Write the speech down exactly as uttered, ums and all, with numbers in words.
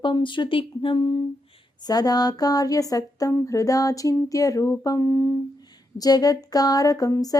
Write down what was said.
శృతిఘ్నం సదా కార్యసక్తం హృదా చింత్యరూపం జగత్కారకం.